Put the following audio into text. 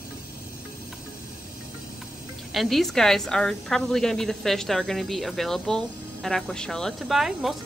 And these guys are probably going to be the fish that are going to be available at Aquashella to buy. Most of